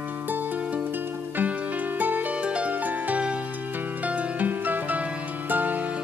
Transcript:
(no speech)